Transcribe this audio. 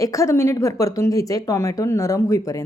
एखाद मिनिटभर परतून घ्यायचं आहे टोमॅटो नरम होईपर्यंत.